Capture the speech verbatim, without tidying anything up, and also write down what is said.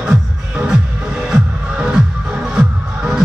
(no speech)